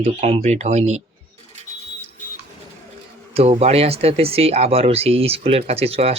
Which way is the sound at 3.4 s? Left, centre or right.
Right.